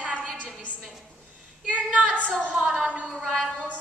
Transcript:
Have you, Jimmy Smith? You're not so hot on new arrivals.